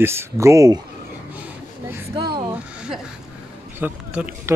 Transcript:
Go! Let's go.